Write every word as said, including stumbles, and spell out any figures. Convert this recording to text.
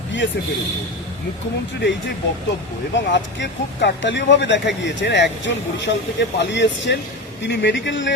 BSF এর উপর। মুখ্যমন্ত্রীর এই যে বক্তব্য, এবং আজকে খুব কাকতালীয়ভাবে দেখা গিয়েছে একজন বরিশাল থেকে পালিয়ে এসছেন, তিনি মেডিকেল।